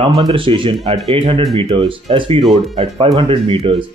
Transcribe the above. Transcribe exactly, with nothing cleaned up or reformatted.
Ram Mandir Station at eight hundred meters, S V Road at five hundred meters.